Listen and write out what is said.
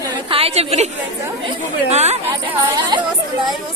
Hi చెప్పురి.